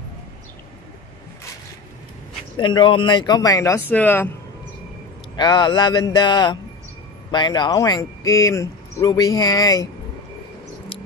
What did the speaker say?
Dendro hôm nay có vàng đỏ xưa, lavender, vàng đỏ hoàng kim, ruby 2.